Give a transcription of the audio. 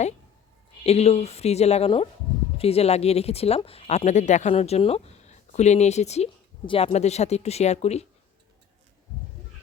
এগুলো ফ্রিজে লাগিয়ে রেখেছিলাম আপনাদের দেখানোর জন্য, খুলে নিয়ে এসেছি যে আপনাদের সাথে একটু শেয়ার করি।